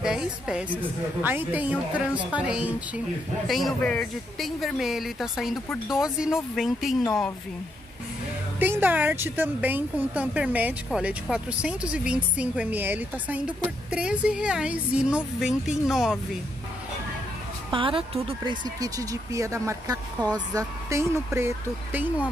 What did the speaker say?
10 peças. Aí tem o transparente, tem no verde, tem vermelho e tá saindo por R$ 12,99. Tem da Arte também com tampa hermética, olha, de 425 ml, tá saindo por R$ 13,99. Para tudo para esse kit de pia da marca Cosa. Tem no preto, tem no